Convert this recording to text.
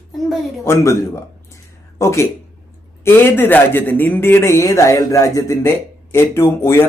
9 രൂപ. 9 രൂപ. ഓക്കെ. ഏത് രാജ്യത്തിന്റെ, ഇന്ത്യയുടെ ഏത് അയൽ രാജ്യത്തിന്റെ ഏറ്റവും ഉയർന്ന